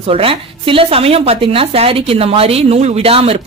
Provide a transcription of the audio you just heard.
சொல்றேன். சில சமயம் பாத்தீங்கன்னா சாரிக்கு இந்த மாதிரி நூல் விடாம இருப்பாங்க.